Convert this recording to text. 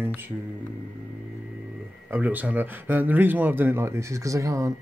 To have a little sound out. The reason why I've done it like this is because I can't.